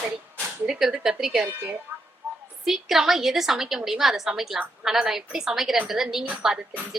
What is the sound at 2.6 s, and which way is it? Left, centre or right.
A woman's voice, centre.